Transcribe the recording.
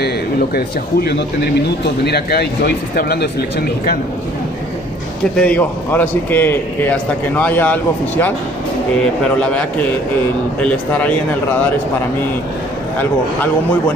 Lo que decía Julio, no tener minutos, venir acá y que hoy se esté hablando de selección mexicana. ¿Qué te digo? Ahora sí que hasta que no haya algo oficial, pero la verdad que el estar ahí en el radar es para mí algo muy bonito.